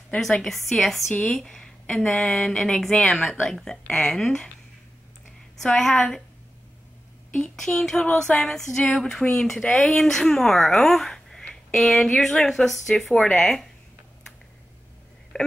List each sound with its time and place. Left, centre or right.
0.4 s a woman's voice: centre
5.6 s speech: centre
7.5 s speech: centre
13.1 s speech: centre
15.3 s telephone dialing: centre